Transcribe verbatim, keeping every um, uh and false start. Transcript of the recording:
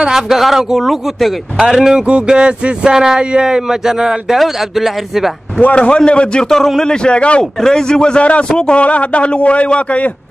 Madxafka qarankuu lugu tegey. Arninku geesisanayey ma Jenaraal Daa'uud Cabdulla Xirsiba? War ho nabad jirto rungni la sheegaw, ra'iisul wasaaraha suuqa hoolaha dhah lagu waa kay.